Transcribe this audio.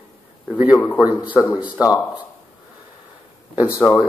The video recording suddenly stopped. And so